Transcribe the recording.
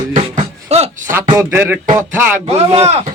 ছাত্রদের কথাগুলো।